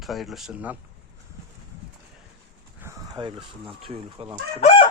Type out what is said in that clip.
Hayırlısından. Hayırlısından tüyünü falan kuru.